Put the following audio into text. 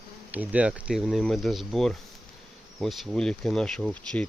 Йде активний медозбор. Ось вулики нашого вчителя.